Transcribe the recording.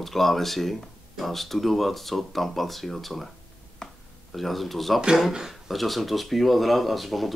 Klávesy a studovat, co tam patří a co ne. Takže já jsem to zapnul, začal jsem to zpívat, hrát a si pamatuju,